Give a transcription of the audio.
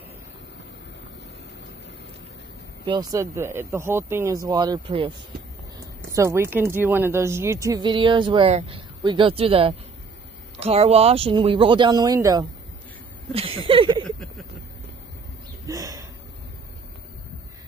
Bill said that the whole thing is waterproof. So we can do one of those YouTube videos where we go through the car wash and we roll down the window.